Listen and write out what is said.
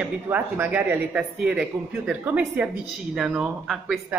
Abituati magari alle tastiere, ai computer, come si avvicinano a questa